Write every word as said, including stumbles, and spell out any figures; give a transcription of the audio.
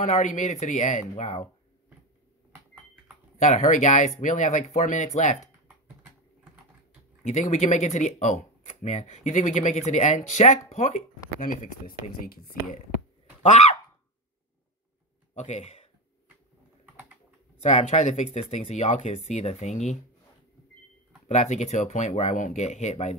Already made it to the end. Wow. Gotta hurry, guys. We only have like four minutes left. You think we can make it to the... Oh, man. You think we can make it to the end? Checkpoint! Let me fix this thing so you can see it. Ah! Okay. Sorry, I'm trying to fix this thing so y'all can see the thingy. But I have to get to a point where I won't get hit by